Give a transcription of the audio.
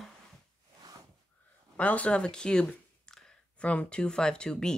I also have a cube from 252B.